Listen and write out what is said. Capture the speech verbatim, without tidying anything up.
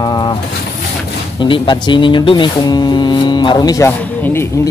Uh, hindi pansinin yung dumi kung marumi siya. Hindi hindi.